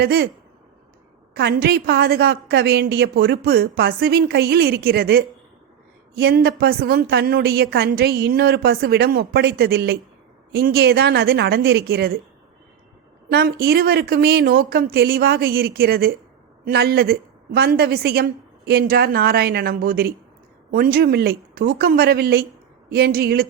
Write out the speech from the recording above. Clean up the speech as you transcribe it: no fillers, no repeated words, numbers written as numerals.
கன்றை பாதுகாக்க வேண்டிய பொறுப்பு பசுவின் கையில் இருக்கிறது. எந்த பசுவும் தன்னுடைய கன்றை இன்னொரு பசுவிடம் ஒப்படைத்ததில்லை. இங்கேதான் அது நடந்திருக்கிறது. நம் இருவருக்குமே நோக்கம் தெளிவாக இருக்கிறது. நல்லது, வந்த விஷயம் என்றார் நாராயண நம்பூதிரி. ஒன்றுமில்லை, தூக்கம் வரவில்லை என்று இழுத்து.